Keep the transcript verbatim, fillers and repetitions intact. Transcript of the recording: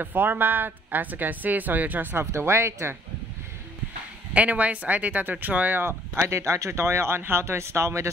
Format, as you can see, so you just have to wait. Anyways, I did a tutorial. I did a tutorial on how to install Windows.